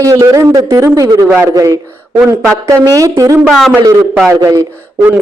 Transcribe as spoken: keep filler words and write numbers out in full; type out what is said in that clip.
இருந்து திரும்பி விடுவார்கள். உன் பக்கமே திரும்பாமல் இருப்பார்கள். உன்.